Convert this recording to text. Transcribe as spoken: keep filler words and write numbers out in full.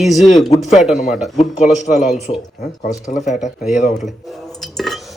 Is good fat అనమాట, good cholesterol also. Cholesterol fat ఏదో ఒకటి.